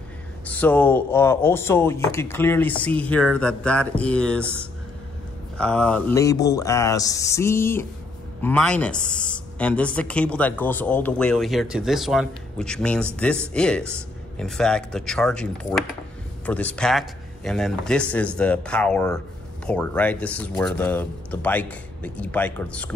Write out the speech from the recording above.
So also you can clearly see here that that is labeled as C minus. And this is the cable that goes all the way over here to this one, which means this is, in fact, the charging port for this pack. And then this is the power port, right? This is where the bike, the e-bike or the scooter.